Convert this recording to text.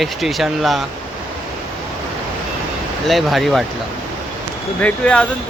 स्टेशनला लय भारी वाटलं. सो भेटूया अजून.